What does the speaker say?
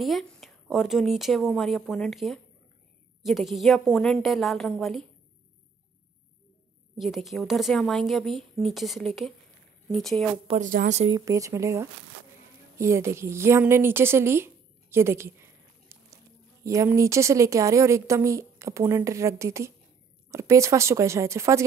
है और जो नीचे वो हमारी अपोनेंट की है। ये देखिए ये अपोनेंट है लाल रंग वाली। ये देखिए उधर से हम आएंगे अभी नीचे से लेके, नीचे या ऊपर जहाँ से भी पेच मिलेगा। ये देखिए ये हमने नीचे से ली, ये देखिए ये हम नीचे से लेके आ रहे हैं और एकदम ही अपोनेंट ने रख दी थी और पेच फंस चुका है, शायद से फंस गया।